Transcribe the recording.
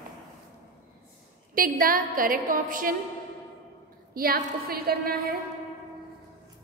Tick the correct option, ये आपको fill करना है।